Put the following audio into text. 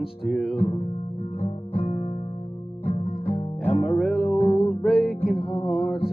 Still. Amarillo's breaking hearts.